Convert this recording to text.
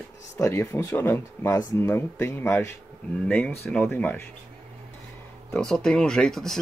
Estaria funcionando, mas não tem imagem, nenhum sinal de imagem. Então só tem um jeito de se